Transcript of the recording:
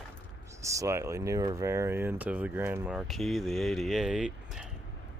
Slightly newer variant of the Grand Marquis, the 88.